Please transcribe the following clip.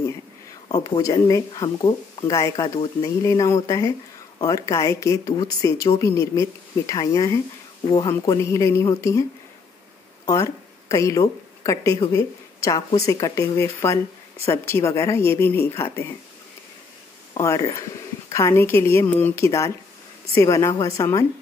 हैं। और भोजन में हमको गाय का दूध नहीं लेना होता है और गाय के दूध से जो भी निर्मित मिठाइयाँ हैं वो हमको नहीं लेनी होती हैं। और कई लोग कटे हुए, चाकू से कटे हुए फल, सब्जी वगैरह ये भी नहीं खाते हैं। और खाने के लिए मूंग की दाल से बना हुआ सामान।